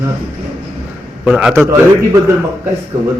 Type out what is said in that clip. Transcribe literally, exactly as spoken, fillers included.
ना तितलें. पण आतां टॉयलेटी बद्दल म्हाका कांयच खबर.